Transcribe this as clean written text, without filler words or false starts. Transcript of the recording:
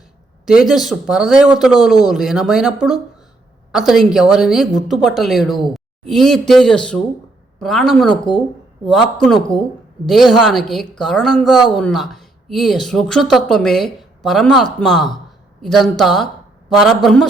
తేజస్సు పరదేవతలో లీనమైనప్పుడు అతడు ఇంకెవరినీ గుర్తుపట్టలేడు. ఈ తేజస్సు ప్రాణమునకు, వాక్కునకు, దేహానికి కారణంగా ఉన్న ఈ సూక్ష్మతత్వమే పరమాత్మ. ఇదంతా పరబ్రహ్మ.